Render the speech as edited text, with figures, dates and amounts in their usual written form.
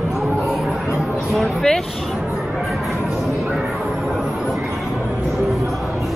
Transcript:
More fish.